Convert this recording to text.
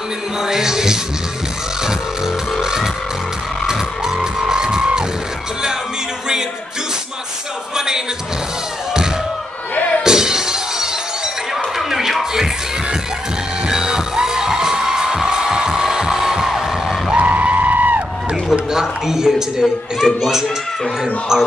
In Miami. Allow me to reintroduce myself. My name is. Yo, I'm from New York, man. We would not be here today if it wasn't for him. Our